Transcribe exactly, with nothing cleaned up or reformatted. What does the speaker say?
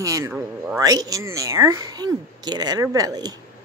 Hand right in there and get at her belly.